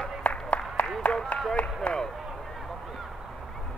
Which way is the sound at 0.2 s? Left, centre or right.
Left.